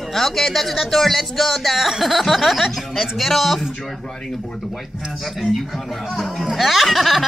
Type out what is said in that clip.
Okay, that's the tour. Let's go down. Let's get off. Enjoyed riding aboard the White Pass and Yukon Route Railroad.